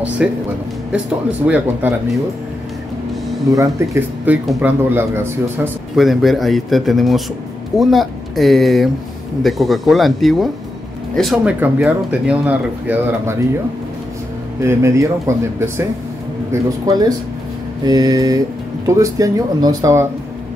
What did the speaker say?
Sé, bueno, esto les voy a contar, amigos. Durante que estoy comprando las gaseosas, pueden ver ahí tenemos una de Coca-Cola antigua. Eso me cambiaron, tenía una refrigeradora amarillo. Me dieron cuando empecé, de los cuales todo este año no estaba.